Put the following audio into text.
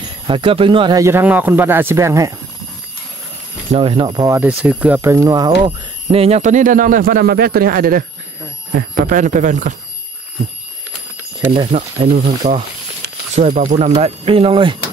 ເກືອແປ້ງນົວຖ້າຢູ່ທາງນອກ ຄົນບ້ານອາດຊິແບ່ງໃຫ້ເນາະ ເນາະ ເພາະວ່າໄດ້ຊື້ເກືອແປ້ງນົວ. ໂອ້ ນີ້ຍັງຕົວນີ້ເດີນ້ອງເດີ ມານຳມາແບກຕົວນີ້ໃຫ້ອ້າຍເດີ. ໄປ ໄປ ໄປ ໄປກ່ອນ ເຊັ່ນເດີເນາະ ໄອ້ໜູເພິ່ນກໍຊ່ວຍບ່າວບຸນນຳໄດ້ ພີ່ນ້ອງເອີຍ.